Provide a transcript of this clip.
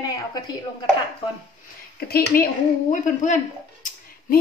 แม่เอากะทิลงกระทะก่อน กะทินี่โอ้โหเพื่อนๆ